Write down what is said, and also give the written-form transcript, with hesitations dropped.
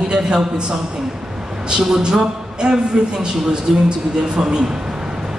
Needed help with something, she would drop everything she was doing to be there for me.